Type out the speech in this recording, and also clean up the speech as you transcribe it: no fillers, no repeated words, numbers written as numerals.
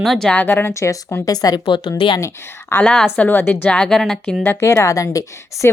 జాగరణ చేసుకుంటే సరిపోతుంది అని. అలా అసలు అది జాగరణ కిందకే రాదండి.